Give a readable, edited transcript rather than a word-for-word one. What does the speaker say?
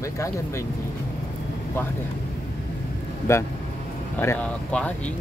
Với cá nhân mình thì quá đẹp. Vâng, quá đẹp. Quá ý.